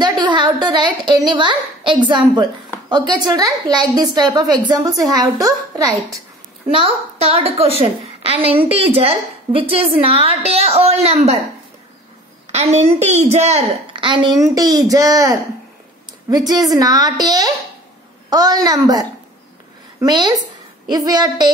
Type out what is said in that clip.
That you have to write any one example. Okay children, like this type of examples you have to write. Now third question, an integer which is not a whole number. An integer which is not a whole number means if we are